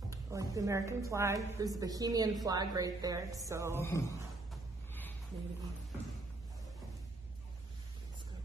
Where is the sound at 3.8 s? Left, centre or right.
Centre.